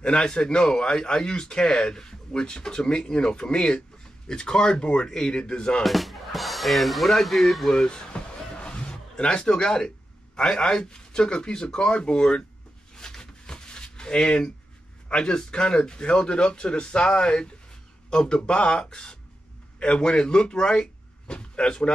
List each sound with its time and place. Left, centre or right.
0.0 s speech: centre
5.9 s speech: centre
7.7 s speech: left
12.9 s a sound: centre
15.0 s speech: left